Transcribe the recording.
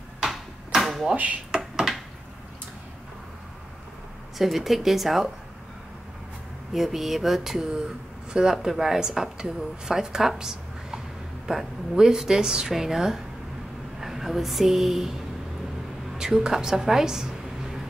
To wash. So if you take this out, you'll be able to fill up the rice up to 5 cups. But with this strainer, I would say 2 cups of rice.